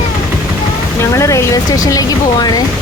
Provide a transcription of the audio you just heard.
ഞങ്ങൾ റെയിൽവേ സ്റ്റേഷനിലേക്ക് പോവാണ്.